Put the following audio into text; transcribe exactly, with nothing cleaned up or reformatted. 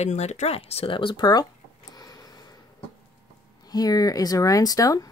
And let it dry. So that was a pearl. Here is a rhinestone.